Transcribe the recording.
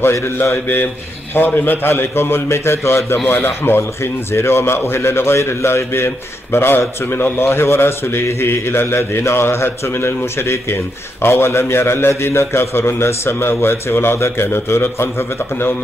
غير الله به. حرمت عليكم الميتة والدم ولحم الخنزير وما أهل لغير الله به. براءة من الله ورسوله إلى الذين عاهدتم من المشركين. أولم ير الذين كفروا أن السماوات والأرض كانت رتقا ففتقناهما.